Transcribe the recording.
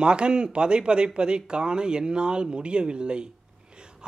மகன் பதைபதைப்பதைக் காண என்னால் முடியவில்லை.